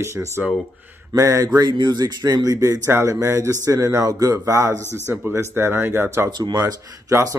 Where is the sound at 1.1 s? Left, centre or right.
Right.